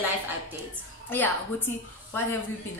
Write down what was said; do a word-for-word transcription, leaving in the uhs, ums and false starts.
Life update. Yeah, ukuthi what have we been